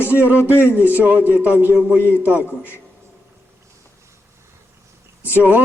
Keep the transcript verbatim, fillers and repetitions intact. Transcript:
Кожній родині сьогодні там є, в моїй також. Сьогодні.